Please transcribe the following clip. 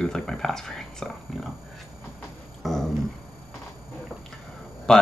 With like my password, so you know. But.